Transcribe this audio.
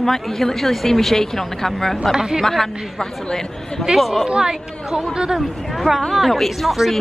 You can literally see me shaking on the camera. Like my hand is rattling. This is like colder than Prague. No, it's freezing.